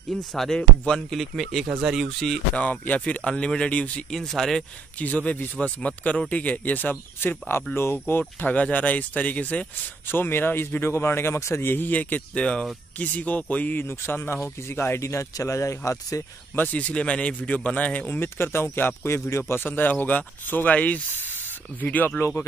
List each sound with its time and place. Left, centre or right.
0.1 s speech: centre
2.0 s speech: centre
2.5 s speech: left
4.1 s speech: centre
4.9 s speech: left
10.0 s speech: left
11.6 s speech: left
15.0 s speech: left
16.5 s speech: left
19.5 s speech: left